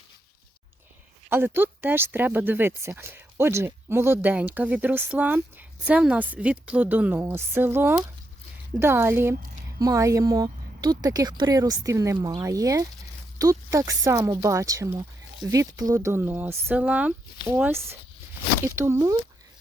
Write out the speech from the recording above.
Але тут теж треба дивитися. Отже, молоденька відросла, це в нас відплодоносило. Далі маємо, тут таких приростів немає. Тут так само бачимо, відплодоносила. Ось. І тому